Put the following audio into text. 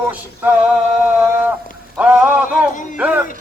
싶다. 아동대.